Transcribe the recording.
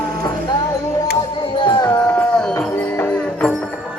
नाही आदियाचे.